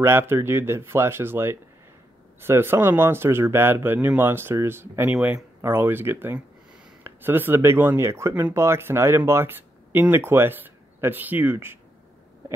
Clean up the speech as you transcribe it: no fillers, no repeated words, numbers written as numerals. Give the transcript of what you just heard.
Raptor dude that flashes light. So some of the monsters are bad, but new monsters, anyway, are always a good thing. So this is a big one, the equipment box and item box in the quest. That's huge.